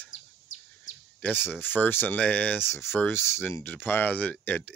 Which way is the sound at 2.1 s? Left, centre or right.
Centre.